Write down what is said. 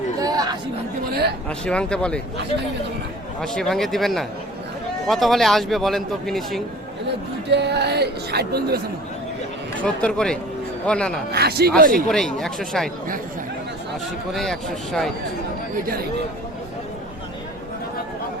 80 ভাঙতে বলে। 80 ভাঙতে বলে। 80 ভাঙতে দেবো না। 80 ভাঙে দিবেন না। কত হলে আসবে বলেন তো ফিনিশিং? এটা দুইটা 60 পর্যন্ত বেছে না। 70 করে? ও না না, 80 করে। 80 করেই 160। 160। 80 করে 160। ওইটার এইটা।